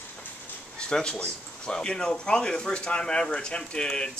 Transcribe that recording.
stenciling cloud. You know, probably the first time I ever attempted